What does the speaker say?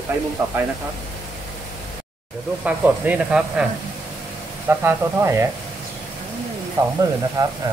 ไปมุมต่อไปนะครับ เดี๋ยวดูปลากดนี่นะครับอ่ะ ราคาตัวเท่าไหร่อะ20,000นะครับ